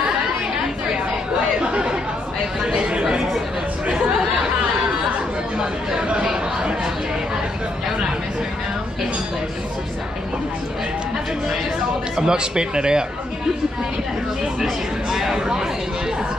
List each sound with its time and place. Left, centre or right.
1.6 s chatter: right
5.6 s chatter: right
12.2 s speech: right
14.6 s a sound: centre